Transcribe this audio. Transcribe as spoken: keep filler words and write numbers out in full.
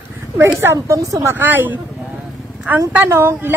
May sampung sumakay. Ang tanong, ilan